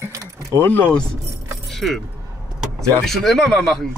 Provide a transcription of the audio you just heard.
Und los. Schön. Das wollte ich schon immer mal machen.